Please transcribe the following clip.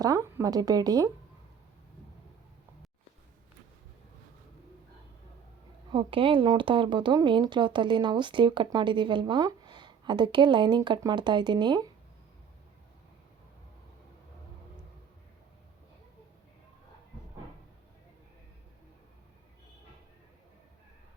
ಮರಿಬೇಡಿ. ಓಕೆ, ಇಲ್ಲಿ ನೋಡ್ತಾ ಇರ್ಬೋದು, ಮೇನ್ ಕ್ಲಾತಲ್ಲಿ ನಾವು ಸ್ಲೀವ್ ಕಟ್ ಮಾಡಿದ್ದೀವಲ್ವ, ಅದಕ್ಕೆ ಲೈನಿಂಗ್ ಕಟ್ ಮಾಡ್ತಾ ಇದ್ದೀನಿ.